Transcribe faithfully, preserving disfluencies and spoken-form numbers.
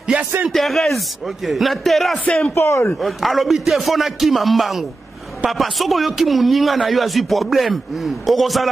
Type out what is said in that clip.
Ya Sainte Thérèse, Okay. na terrasse Saint Paul. Alobi te, fo nakima mbangu. Papa, soki oyoki moninga na yo azwi problème, okozala.